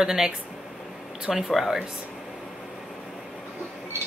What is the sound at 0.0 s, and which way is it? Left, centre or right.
Speech, centre.